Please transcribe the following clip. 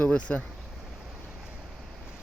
Лися.